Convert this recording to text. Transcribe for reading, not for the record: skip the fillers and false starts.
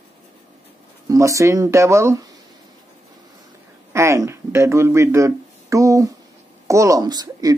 machine table, and that will be the two columns. It